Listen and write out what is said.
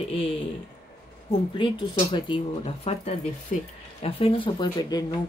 cumplir tus objetivos, la falta de fe. La fe no se puede perder nunca.